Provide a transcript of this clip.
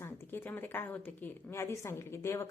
सांगते की याच्यामध्ये काय होतं की मी आधीच सांगितलं की देव.